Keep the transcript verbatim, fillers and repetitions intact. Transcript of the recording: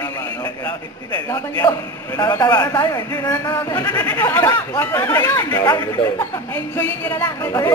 Okay. Laban nyo. Talo na tayo, enjoy na lang natin. Tama! Tama yun! Tama mo daw. Enjoyin nyo na lang.